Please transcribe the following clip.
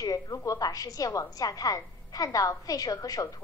如果把视线往下看，看到吠舍和首陀。